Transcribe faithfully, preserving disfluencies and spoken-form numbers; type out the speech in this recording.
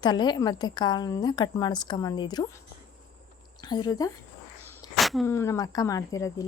ತಲೆ ಮತ್ತು ಕಾಲನ್ನ ಕಟ್ ಮಾಡಿಸ್ಕೊಂಬಂದಿದ್ರು. ಅದ್ರದ್ದು ನಮ್ಮ ಅಕ್ಕ ಮಾಡ್ತಿರೋದಿಲ್ಲ.